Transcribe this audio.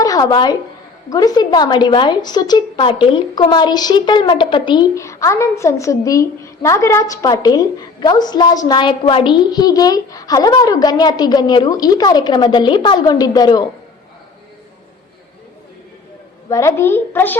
ಹವಾಳ್, ಗುರುಸಿದ್ದ ಮಡಿವಾಳ್, ಸುಚಿತ್ ಪಾಟೀಲ್, ಕುಮಾರಿ ಶೀತಲ್ ಮಠಪತಿ, ಆನಂದ್ ಸಂಸುದ್ದಿ, ನಾಗರಾಜ್ ಪಾಟೀಲ್, ಗೌಸ್ಲಾಜ್ ನಾಯಕ್ವಾಡಿ ಹೀಗೆ ಹಲವಾರು ಗಣ್ಯಾತಿ ಗಣ್ಯರು ಈ ಕಾರ್ಯಕ್ರಮದಲ್ಲಿ ಪಾಲ್ಗೊಂಡಿದ್ದರು. ವರದಿ ಪ್ರಶಾಂತ್.